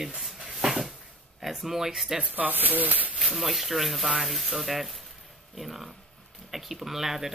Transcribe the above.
As moist as possible, the moisture in the body, so that, you know, I keep them lathered.